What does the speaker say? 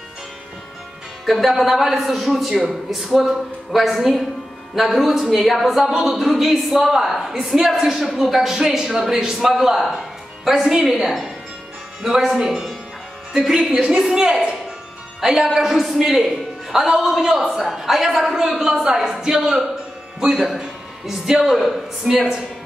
Когда понавалится жутью исход возни на грудь мне, я позабуду другие слова и смерти шепну, как женщина б лишь смогла. Возьми меня, ну возьми. Ты крикнешь: не сметь! А я окажусь смелей. Она улыбнется, а я закрою глаза и сделаю выдох, и сделаю смерть.